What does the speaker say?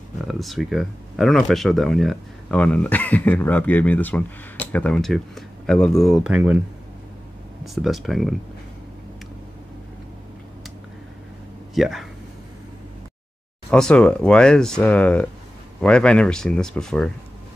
The Suiika. I don't know if I showed that one yet. Oh, and Rob gave me this one. Got that one too. I love the little penguin. It's the best penguin. Yeah. Also, why have I never seen this before?